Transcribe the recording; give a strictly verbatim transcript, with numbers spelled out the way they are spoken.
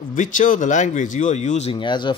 Whichever the language you are using as of